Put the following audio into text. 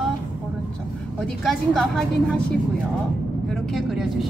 오른쪽 어디까지인가 확인하시고요. 이렇게 그려주시면.